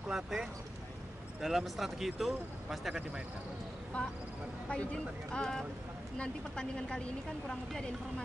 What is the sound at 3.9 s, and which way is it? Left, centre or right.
Speech, centre.